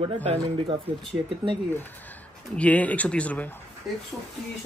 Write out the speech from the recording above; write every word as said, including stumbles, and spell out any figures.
बेटा टाइमिंग भी काफ़ी अच्छी है। कितने की है ये? एक सौ तीस रुपये। एक सौ तीस।